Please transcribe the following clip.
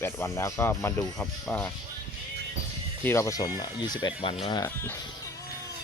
วันแล้วก็มาดูครับว่าที่เราผสม 21 วันว่า